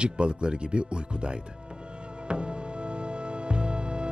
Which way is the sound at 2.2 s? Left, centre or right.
Right.